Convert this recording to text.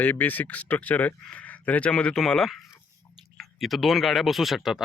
हे basic structure आहे. तर ह्याच्यामध्ये तुम्हाला इथं दोन गाड्या बसू शकतात.